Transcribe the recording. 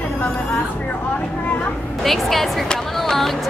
In a moment, ask for your autograph. Thanks guys for coming along to